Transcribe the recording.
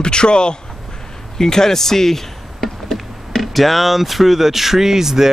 Patrol, you can kind of see down through the trees there.